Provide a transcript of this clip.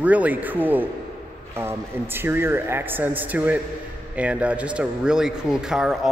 Really cool interior accents to it, and just a really cool car.